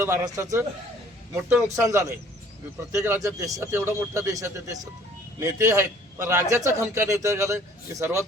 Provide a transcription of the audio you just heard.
महाराष्ट्राचं मोठं नुकसान झालंय. प्रत्येक राज्यात, देशात एवढं मोठ्या देशात नेते आहेत, पण राज्याचा खमका नेते झालं हे सर्वात.